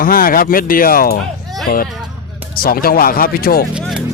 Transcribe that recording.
5ครับเม็ดเดียว เปิด 2 จังหวะครับพี่โชค